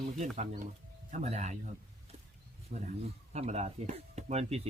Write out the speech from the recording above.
มันขึ้นฟันยังมา ธรรมดาอยู่ครับ ธรรมดา ธรรมดาที่มันพิเศ